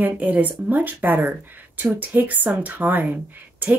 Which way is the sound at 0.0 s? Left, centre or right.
Right.